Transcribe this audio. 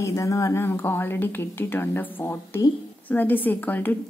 ഇതെന്ന് പറഞ്ഞാൽ നമുക്ക് ഓൾറെഡി കിട്ടിയിട്ടുണ്ട് 40. So that is equal to